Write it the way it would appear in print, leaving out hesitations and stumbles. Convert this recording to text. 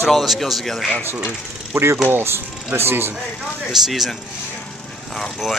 Put all the skills together. Absolutely. What are your goals this season? This season? Oh boy.